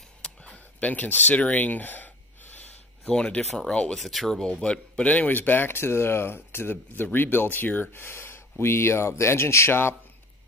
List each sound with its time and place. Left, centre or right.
0.2 s a sound: left
3.1 s speech: centre
3.9 s speech: centre
4.4 s speech: centre; by 9.7 s left
9.7 s speech: left